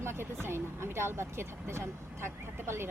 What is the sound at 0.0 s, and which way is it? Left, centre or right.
Speech, right.